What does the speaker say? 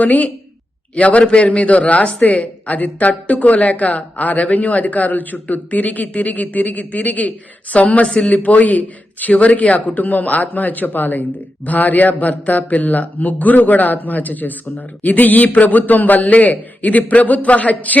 ఎవరి పేరు మీదో రాస్తే అది తట్టుకోలేక ఆ రెవెన్యూ అధికారుల చుట్టూ తిరిగి తిరిగి తిరిగి తిరిగి సొమ్మసిల్లిపోయి చివరికి ఆ కుటుంబం ఆత్మహత్య పాలైంది. భార్య, భర్త, పిల్ల ముగ్గురు కూడా ఆత్మహత్య చేసుకున్నారు. ఇది ఈ ప్రభుత్వం వల్లే, ఇది ప్రభుత్వ హత్య.